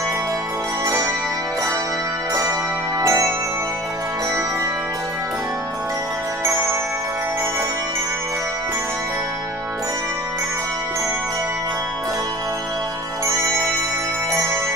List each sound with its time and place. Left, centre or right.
0.8 s music: right
3.0 s music: right